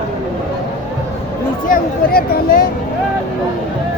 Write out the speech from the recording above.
নিচে, উপরে, তলে।